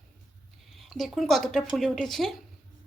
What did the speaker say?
দেখুন কতটা ফুলে উঠেছে।